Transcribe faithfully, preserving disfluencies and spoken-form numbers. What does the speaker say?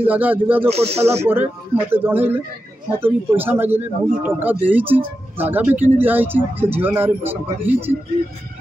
ଜାଗା ଯୋଗାଯୋଗ କରିସାରିଲା ପରେ ମୋତେ ଜଣେଇଲେ, ମୋତେ ବି ପଇସା ମାଗିଲେ। ମୁଁ ବି ଟଙ୍କା ଦେଇଛି, ଜାଗା ବି କିଣି ଦିଆହେଇଛି, ସେ ଝିଅ ନାଁରେ ସମ୍ପତ୍ତି ହେଇଛି।